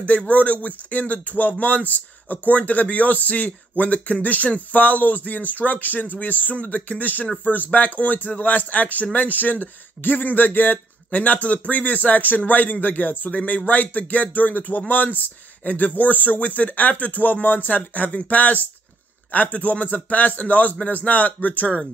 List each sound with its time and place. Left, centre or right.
0.0 s speech: left